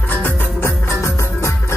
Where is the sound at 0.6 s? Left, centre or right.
Left.